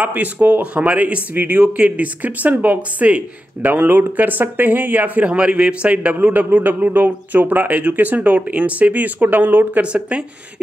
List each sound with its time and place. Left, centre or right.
0.0 s speech: right
5.3 s speech: centre
9.9 s speech: centre